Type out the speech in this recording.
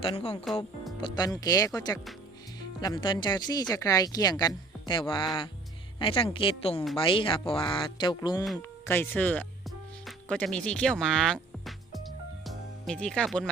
ต้นของเขาต้นแก่ก็จะ ลำต้นจะซี่จะคลายเคียงกัน แต่ว่าให้สังเกตตรงใบค่ะเพราะว่าเจ้ากรุงไกเซอร์ ก็จะมีสีเขียวหมาก มีสีขาวปน